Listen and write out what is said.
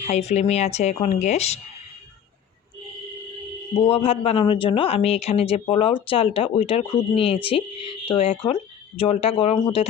High ফ্লেমে আছে এখন গ্যাস। বোয়া ভাত বানানোর জন্য আমি এখানে যে পোলাওর চালটা ওইটার খুদ নিয়েছি। তো এখন জলটা গরম হতে।